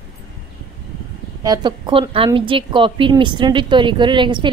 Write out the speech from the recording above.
এতক্ষণ আমি যে কফির মিশ্রণটি তৈরি করে রেখেছিলাম।